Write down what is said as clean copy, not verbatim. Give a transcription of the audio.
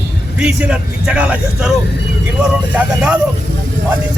బీసీలను పిచ్చగాల చేస్తారు. 22% కాదు, 10.